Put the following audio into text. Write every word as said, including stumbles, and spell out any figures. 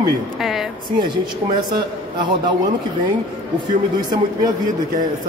É. Sim, a gente começa a rodar o ano que vem o filme do Isso é Muito Minha Vida, que é essa